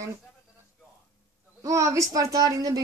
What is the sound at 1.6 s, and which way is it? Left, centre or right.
A woman's voice, right.